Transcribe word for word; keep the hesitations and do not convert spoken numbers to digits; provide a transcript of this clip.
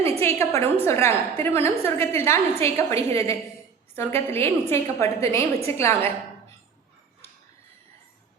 நிச்சயிக்கப்படும் சொல்றாங்க. திருமணம் சொர்க்கத்தில் தான் நிச்சயிக்கப்படுகிறது. சொர்க்கத்திலேயே நிச்சயிக்கப்படுதுன்னே வச்சுக்கலாங்க.